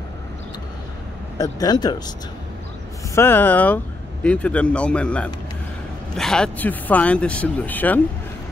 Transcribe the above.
A dentist fell into the no man's land. They had to find a solution.